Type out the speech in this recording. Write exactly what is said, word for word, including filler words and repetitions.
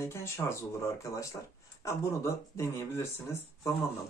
Şarj olur arkadaşlar. Yani bunu da deneyebilirsiniz. Zamanla.